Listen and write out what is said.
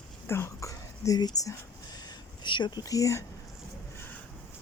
Так, дивіться, що тут є.